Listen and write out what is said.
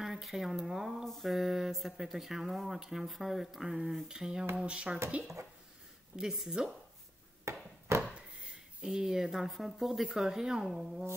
Un crayon noir, ça peut être un crayon noir, un crayon feutre, un crayon Sharpie, des ciseaux. Et dans le fond, pour décorer, on va voir.